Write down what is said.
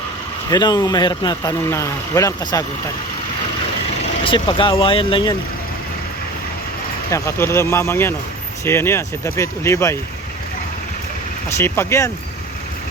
Yan ang mahirap na tanong na walang kasagutan. Kasi pag-aawayan lang yan eh. Yan, katulad ng mamang yan, oh. Si, ano yan, si David Olivay. Masipag yan.